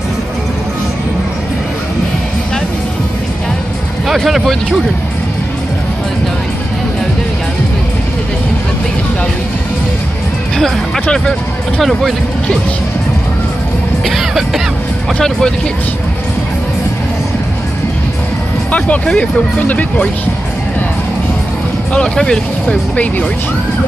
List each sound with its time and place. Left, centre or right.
4.1 s speech: centre
10.6 s speech: centre
14.0 s speech: centre
18.7 s speech: centre
21.9 s speech: centre